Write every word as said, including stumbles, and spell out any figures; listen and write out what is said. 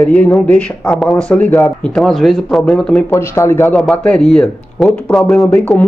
E não deixa a balança ligada. Então às vezes o problema também pode estar ligado à bateria. Outro problema bem comum